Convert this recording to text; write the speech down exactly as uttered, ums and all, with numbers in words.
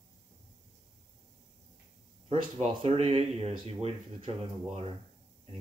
First of all, thirty-eight years he waited for the troubling of the water, and he